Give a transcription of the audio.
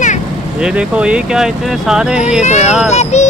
ये देखो ये क्या इतने सारे हैं ये तो यार।